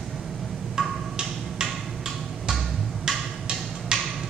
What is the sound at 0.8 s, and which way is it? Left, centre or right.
Wood block, centre.